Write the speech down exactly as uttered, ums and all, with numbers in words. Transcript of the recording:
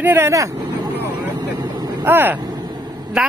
นี่เลยนะ เออ ดัง